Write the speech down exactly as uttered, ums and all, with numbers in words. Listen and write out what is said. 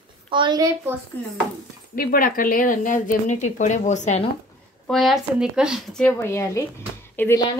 Already పోసుకున్నాము. Tea పొడి అక్కడ లేదండి, అది జెమిని టీ పొడే పోసాను. పోయాల్సింది ఇక్కడ నుంచే పోయాలి. ఇది ఇలానే.